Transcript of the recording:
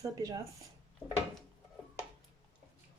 Biraz.